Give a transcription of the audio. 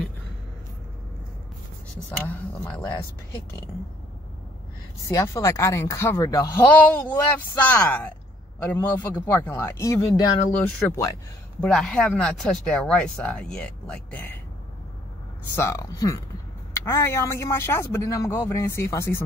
Since I my last picking. See, I feel like I didn't cover the whole left side of the motherfucking parking lot, even down a little strip way. But I have not touched that right side yet like that. So, All right, y'all, I'm gonna get my shots, but then I'm gonna go over there and see if I see some.